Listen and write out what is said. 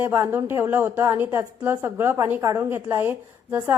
बांधून ठेवलं होतं आणि त्यातलं सगळं पाणी काढून घेतलं आहे. जसं.